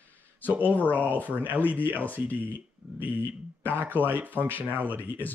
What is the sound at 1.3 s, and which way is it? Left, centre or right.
Speech, right.